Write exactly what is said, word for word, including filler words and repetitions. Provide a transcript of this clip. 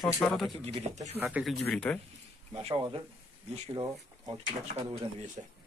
Shu haqiqiy gibridda shu. Haqiqiy gibrid, a? Mana shu hozir besh kilo, olti kilo chiqadi o'zini вес i.